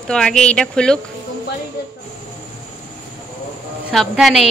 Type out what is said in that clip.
তো আগে এইটা খুলুক, সাবধানে।